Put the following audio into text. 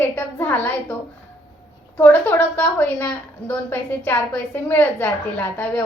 Setup झालाय तो. थोडं थोडं का होईना, दोन पैसे चार पैसे मिळत जातील आता.